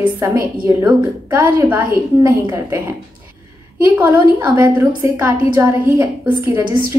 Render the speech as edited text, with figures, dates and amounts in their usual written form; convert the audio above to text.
समय ये लोग कार्यवाही नहीं करते हैं। ये कॉलोनी अवैध रूप से काटी जा रही है, उसकी रजिस्ट्री।